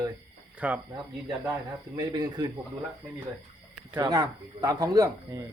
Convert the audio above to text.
ครับ นะครับ ยืนยันได้นะครับ ถึงแม้จะเป็นกลางคืนผมดูแล้วไม่มีเลย ครับ สวยงามตามท้องเรื่อง นี่